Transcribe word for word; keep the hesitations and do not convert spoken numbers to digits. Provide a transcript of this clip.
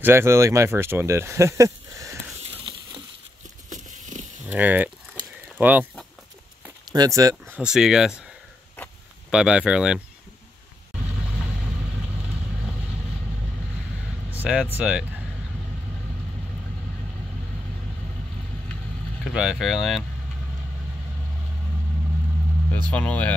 Exactly like my first one did. All right. Well, that's it. I'll see you guys. Bye-bye, Fairlane. Sad sight. Goodbye, Fairlane. It was fun while we had.